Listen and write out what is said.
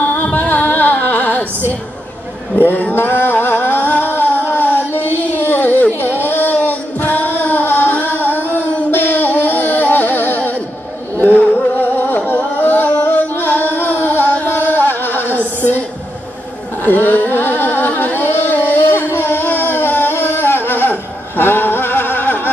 Base.